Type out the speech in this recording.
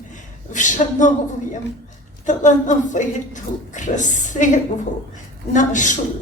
Вшановуємо талановиту, красиву нашу.